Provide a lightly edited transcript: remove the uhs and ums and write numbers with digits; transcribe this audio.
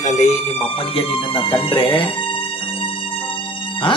ಅಲ್ಲಿ ನಿಮ್ಮ ಅಮ್ಮನಿಗೆ ನಿನ್ನನ್ನ ಕಂಡ್ರೆ.